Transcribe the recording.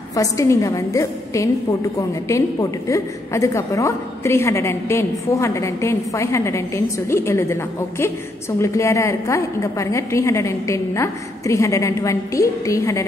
First நீங்கள் வந்து 10 போட்டுக்கோங்க. 10 போட்டுட்டு அதுக்கப்புறம் 310, 410, 510 சொல்லி எழுதலாம். ஓகே, ஸோ உங்களுக்கு கிளியராக இருக்கா? இங்கே பாருங்கள், 310னா 320, 300.